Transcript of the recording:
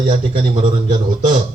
या ठिकाणी मनोरंजन होतं.